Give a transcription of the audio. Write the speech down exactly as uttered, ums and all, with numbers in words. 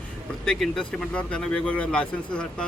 प्रत्येक इंडस्ट्री म्हटल्यावर त्यांना वेगवेगळे लायसन्सेस असतात.